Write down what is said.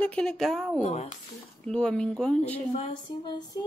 Olha que legal. Não é assim. Lua minguante. Ele vai assim, vai assim.